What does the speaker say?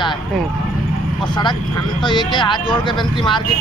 और सड़क हम तो एक ही हाथ जोड़ के विनती मार के।